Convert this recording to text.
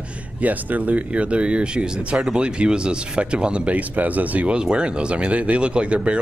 Yes, they're your shoes. It's hard to believe he was as effective on the base paths as he was wearing those. I mean, they look like they're barely.